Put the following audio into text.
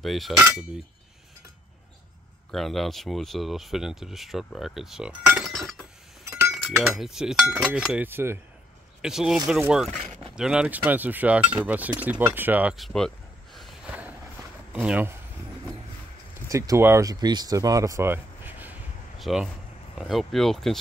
Base has to be ground down smooth so those fit into the strut bracket. So yeah, it's like I say, it's a little bit of work. They're not expensive shocks. They're about 60 bucks shocks, but you know, they take 2 hours a piece to modify. So I hope you'll consider.